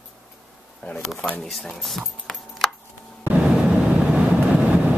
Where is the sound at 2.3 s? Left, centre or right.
Centre.